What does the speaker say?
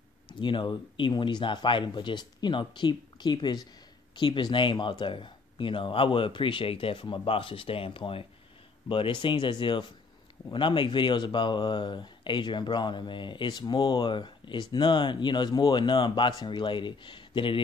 You know, even when he's not fighting, but just, you know, keep his name out there. You know, I would appreciate that from a boxer standpoint. But it seems as if when I make videos about Adrien Broner, man, it's more non-boxing related than it